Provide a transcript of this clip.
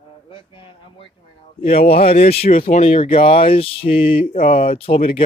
Look, man, I'm working right now. Yeah, well, I had an issue with one of your guys. He told me to get.